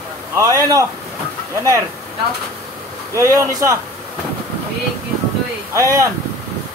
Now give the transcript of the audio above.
Oh, ayan oh. Yan, Er. Yun, isa. Ay, ayan.